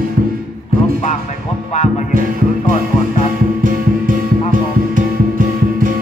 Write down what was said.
ครบบ้างไม่ครบบ้างก็อย่าถือโทษโกรธกัน ครับผม